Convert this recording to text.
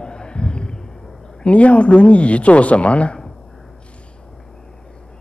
你要轮椅做什么呢？